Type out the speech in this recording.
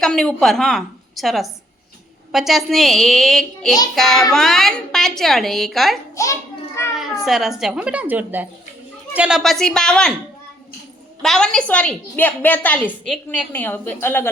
એકમની ઉપર. હા, સરસ. 50 ને એક 51, પાછળ એક. સરસ, જાઓ. હા બેટા, જોરદાર. ચલો, પછી 52, 52 ની, સોરી, 42. એક ને એક નહીં, હવે અલગ.